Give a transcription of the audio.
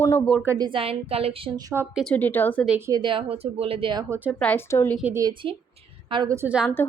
বোরকা design, collection সব কিছু ডিটেলসে দেখিয়ে দেওয়া হচ্ছে, বলে দেওয়া হচ্ছে, প্রাইসটাও লিখে দিয়েছি। আরও কিছু জানতে।